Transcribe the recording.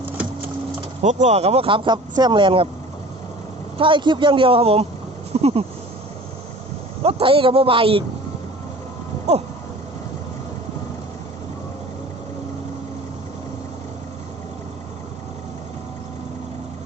หกล้อกับว่าขับครับแซมแลนครับ ถ่ายคลิปอย่างเดียวครับผม รถไถกับบ่บายอีก โอ้